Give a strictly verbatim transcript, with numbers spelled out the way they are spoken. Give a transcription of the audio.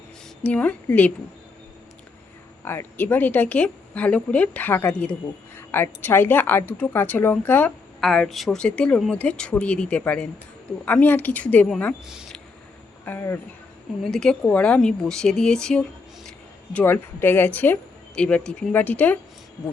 নেওয়া লেবু। আর এবার এটাকে ভালো করে ঢাকা দিয়ে দেবো। আর চাইলে আর দুটো কাঁচা লঙ্কা আর সর্ষের তেল ওর মধ্যে ছড়িয়ে দিতে পারেন, তো আমি আর কিছু দেবো না। আর অন্যদিকে কড়া আমি বসিয়ে দিয়েছি, জল ফুটে গেছে। এবার টিফিন বাটিটা।